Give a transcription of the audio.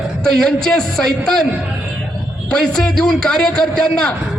तर यांचे सैतान पैसे देऊन कार्यकर्त्यांना.